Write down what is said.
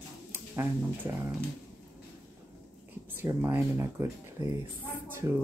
And keeps your mind in a good place too.